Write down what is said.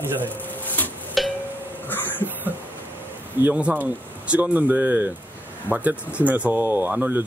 아니잖아요. 이 영상 찍었는데 마케팅팀에서 안 올려.